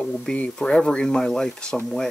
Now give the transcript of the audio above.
Will be forever in my life some way.